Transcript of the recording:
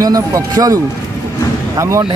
ପକ୍ଷରୁ ଆମ।